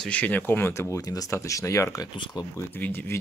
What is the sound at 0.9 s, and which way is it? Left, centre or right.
Speech, left.